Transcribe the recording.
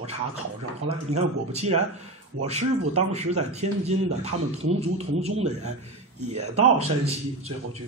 查考证。后来你看，果不其然，我师傅当时在天津的，他们同族同宗的人也到山西，最后去。